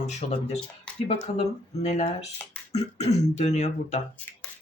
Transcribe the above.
Olabilir. Bir bakalım neler dönüyor burada.